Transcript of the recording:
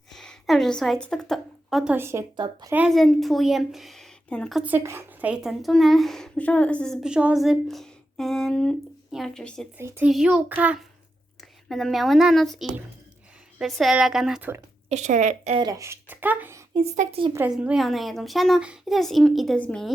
Dobrze, słuchajcie, tak to oto się to prezentuje. Ten kocyk, tutaj ten tunel z brzozy. I oczywiście tutaj te ziółka będą miały na noc i wesela natur. Jeszcze resztka, więc tak to się prezentuje, one jedzą siano i teraz im idę zmienić.